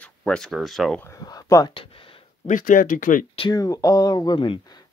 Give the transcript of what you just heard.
Wesker, so. But at least they had to create two all women.